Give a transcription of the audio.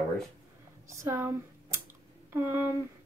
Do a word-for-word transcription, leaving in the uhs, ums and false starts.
Hours. So, um,